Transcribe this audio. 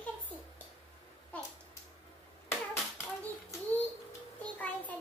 You can see it. Right. Now only three coins are